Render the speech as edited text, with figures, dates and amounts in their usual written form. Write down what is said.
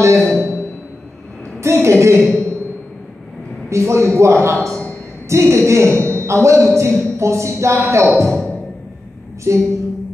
Level. Think again before you go and act. Think again, and when you think, consider help. Say.